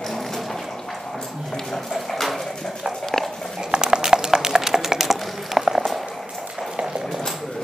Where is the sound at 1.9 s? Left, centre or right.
Centre.